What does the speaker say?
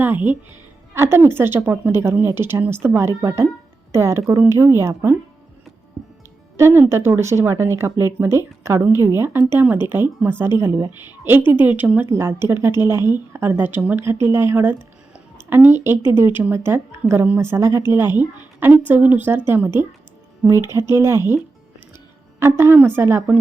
आहे. आता मिक्सरच्या पॉटमध्ये घालून याचे छान मस्त बारीक वाटण तयार करून घेऊया आपण. त्यानंतर थोडेसे वाटण एका प्लेटमध्ये काढून घेऊया आणि त्यामध्ये काही मसाले घालूया. 1 ते 1.5 चम्मच लाल तिखट घातलेला आहे, अर्धा चम्मच घातलेला आहे हळद आणि 1 ते 1.5 चम्मच त्यात गरम मसाला घातलेला आहे आणि चवीनुसार त्यामध्ये मीठ घातलेले आहे. आता हा मसाला आपण